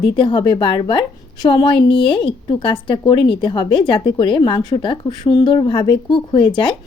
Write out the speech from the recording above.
দিতে হবে বারবার। সময় নিয়ে একটু কাজটা করে নিতে হবে যাতে করে মাংসটা খুব সুন্দরভাবে কুক হয়ে যায়।